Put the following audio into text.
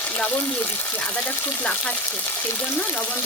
লবণ দিয়ে দিচ্ছি। আদাটা খুব লাফাচ্ছে, সেই জন্য লবণ।